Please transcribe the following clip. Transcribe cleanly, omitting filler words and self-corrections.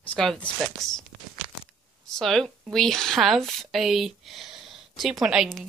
Let's go over the specs. So we have a 2.8